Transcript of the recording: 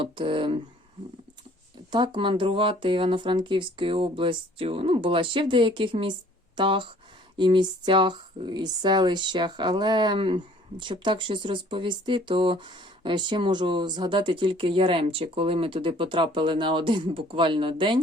От, так мандрувати Івано-Франківською областю, ну, була ще в деяких містах і місцях, і селищах, але щоб так щось розповісти, то ще можу згадати тільки Яремче, коли ми туди потрапили на один буквально день.